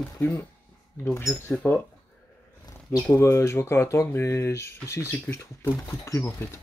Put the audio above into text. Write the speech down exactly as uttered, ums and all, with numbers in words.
De plumes, donc je ne sais pas. Donc on va, je vais encore attendre, mais le souci c'est que je trouve pas beaucoup de plumes en fait.